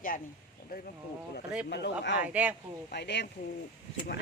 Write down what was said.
จ้านี่ก็เลยมาปลูก อ๋อก็เลยปลูกเอาผายแดงผูก ไปแดงผูกสิมา